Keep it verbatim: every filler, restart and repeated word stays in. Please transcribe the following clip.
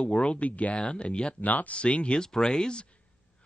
World began, and yet not sing his praise?